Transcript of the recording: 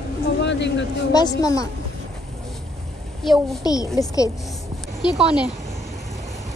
बस मम्मा, ये ऊटी बिस्किट्स। ये कौन है?